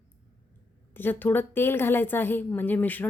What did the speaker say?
त्याच्यात थोडं तेल घालायचं आहे, म्हणजे मिश्रण.